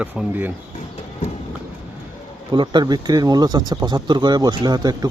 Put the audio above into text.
Phone দিন। প্লটটার বিক্রির মূল্য চাচ্ছে 75 করে, বসলে হয়তো একটু।